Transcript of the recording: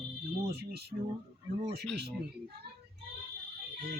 নমো শ্রী বিষ্ণু, নমো শ্রী বিষ্ণু। এখানে।